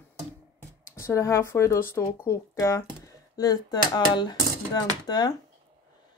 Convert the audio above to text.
Så det här får ju då stå och koka lite al dente.